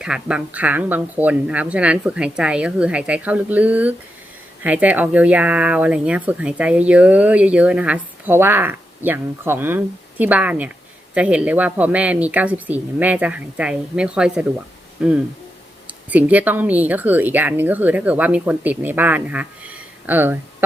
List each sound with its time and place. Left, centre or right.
0.0 s speech: centre